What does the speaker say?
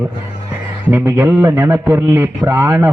ನಿಮಗೆಲ್ಲ ನೆನಪಿರ್ಲಿ, ಪ್ರಾಣ.